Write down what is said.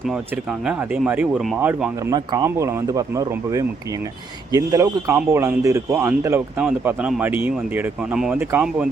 வச்சுருக்காங்க. அதே மாதிரி ஒரு மாடு வாங்குறோம்னா காம்போவில் வந்து பார்த்தோம்னா ரொம்பவே முக்கியங்க. எந்த அளவுக்கு காம்போவில் வந்து இருக்கோ அந்த அளவுக்கு தான் வந்து பார்த்தோம்னா மடியும் வந்து எடுக்கும். நம்ம வந்து காம்போ வந்து.